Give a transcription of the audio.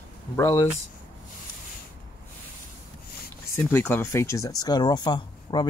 Umbrellas. Simply clever features that Skoda offer. Rubbish.